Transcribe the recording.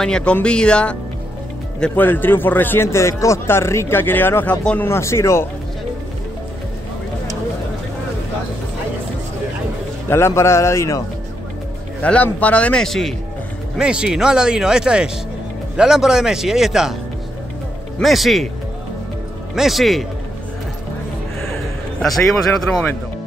Con vida, después del triunfo reciente de Costa Rica que le ganó a Japón 1-0. La lámpara de Aladino. La lámpara de Messi. Messi, no Aladino, esta es. La lámpara de Messi, ahí está. Messi. Messi. La seguimos en otro momento.